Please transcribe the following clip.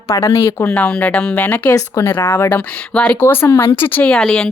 పడనీయకుండా ఉండడం, వెనకేసుకుని రావడం, వారి కోసం మంచి చేయాలి అని.